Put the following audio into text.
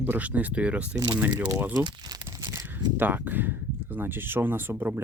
Борошнистої роси, моніліозу. Так, значить, що в нас обробляє?